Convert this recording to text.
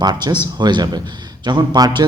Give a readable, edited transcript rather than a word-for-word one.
Purchase হয়ে যাবে। যখন পারচেস